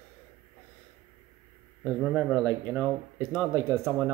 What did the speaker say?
Because remember, like, you know, it's not like that someone